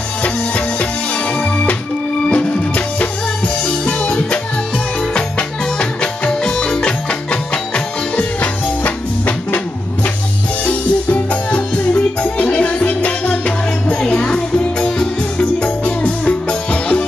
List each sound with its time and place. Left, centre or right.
1.4 s music: left
6.4 s music: centre; by 9.6 s left
10.6 s music: left